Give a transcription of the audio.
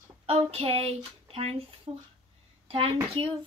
Okay, thank you.